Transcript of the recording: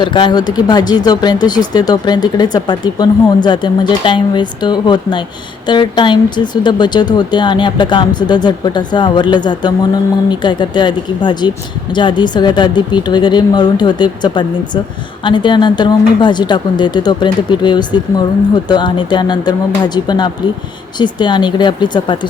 तर काय होतं की भाजी जोपर्यंत शिजते तोपर्यंत इकडे चपाती पण होऊन जाते, म्हणजे टाईम वेस्ट होत नाही. तर टाईमचीसुद्धा बचत होते आणि आपलं कामसुद्धा झटपट असं आवरलं जातं. म्हणून मग मी काय करते आधी की भाजी म्हणजे आधी सगळ्यात आधी पीठ वगैरे मळून ठेवते चपातीचं आणि त्यानंतर मग मी भाजी टाकून देते. तोपर्यंत पीठ व्यवस्थित मळून होतं आणि त्यानंतर मग भाजी पण आपली शिजते आणि इकडे आपली चपाती.